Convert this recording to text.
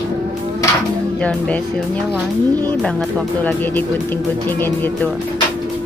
Daun basilnya wangi banget waktu lagi digunting-guntingin gitu.